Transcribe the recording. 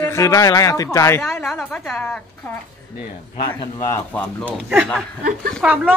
คือได้แล้วอย่างติดใจ ได้แล้วเราก็จะขอ เนี่ยพระท่านว่าความโลภ ความโล